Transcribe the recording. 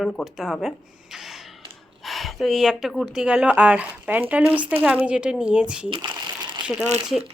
করতে হবে। তো এই একটা কুর্তি গেল। আর প্যান্টালুন্স থেকে আমি যেটা নিয়েছি সেটা হচ্ছে